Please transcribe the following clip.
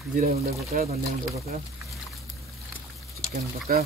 ଜିରା ଗୁଣ୍ଡ ପକା, ଧନିଆ ଗୁଣ୍ଡ ପକା, ଚିକେନ ପକା।